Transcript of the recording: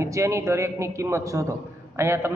નીચેની દરેકની કિંમત શોધો. અહીંયા તમને.